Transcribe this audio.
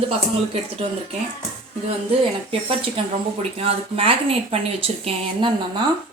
பசங்களுக்கு எடுத்துகிட்டு வந்திருக்கேன். இது வந்து எனக்கு பெப்பர் சிக்கன் ரொம்ப பிடிக்கும். அதுக்கு மேரினேட் பண்ணி வச்சுருக்கேன். என்னென்னா